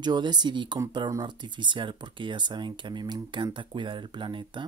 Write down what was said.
Yo decidí comprar uno artificial porque ya saben que a mí me encanta cuidar el planeta.